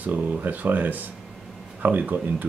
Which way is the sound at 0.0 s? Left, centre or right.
Right.